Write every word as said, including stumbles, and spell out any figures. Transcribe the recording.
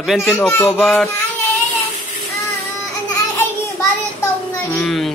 Seventeen October.